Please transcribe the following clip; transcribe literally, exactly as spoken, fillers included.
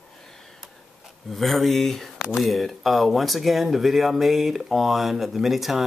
Very weird. Uh, once again, the video I made on the many times.